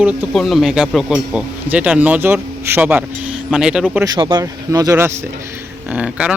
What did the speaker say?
গুরুত্বপূর্ণ মেগা প্রকল্প, যেটা নজর সবার, মানে এটার উপরে সবার নজর আছে। কারণ।